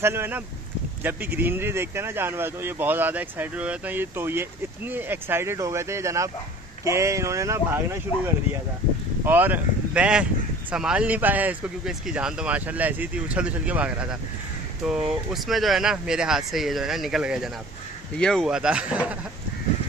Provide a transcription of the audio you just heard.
असल में ना जब भी ग्रीनरी देखते हैं ना जानवर तो ये बहुत ज़्यादा एक्साइटेड हो जाते हैं। ये इतनी एक्साइटेड हो गए थे जनाब कि इन्होंने ना भागना शुरू कर दिया था और मैं संभाल नहीं पाया इसको, क्योंकि इसकी जान तो माशाल्लाह ऐसी थी, उछल उछल के भाग रहा था। तो उसमें जो है ना मेरे हाथ से ये जो है ना निकल गए जनाब, ये हुआ था।